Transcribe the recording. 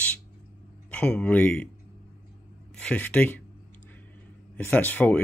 Probably 50. If that's 40,